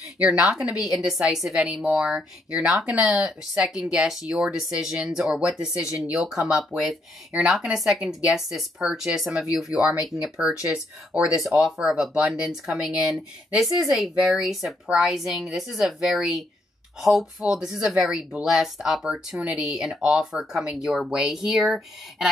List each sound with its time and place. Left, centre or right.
0.2 s a woman's voice: centre